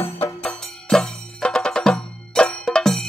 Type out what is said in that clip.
(no speech)